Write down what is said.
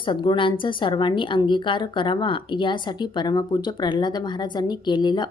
सद्गुणांचा सर्वांनी अंगीकार करावा यासाठी परमपूज्य प्रल्हाद महाराजांनी केलेला.